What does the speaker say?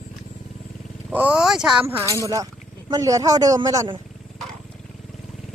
โอ้ยชามหายหมดแล้ว มันเหลือเท่าเดิมไหมล่ะน่ะ